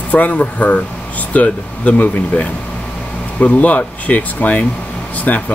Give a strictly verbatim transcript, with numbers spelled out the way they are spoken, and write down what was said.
Front of her stood the moving van. With luck, she exclaimed, snapping.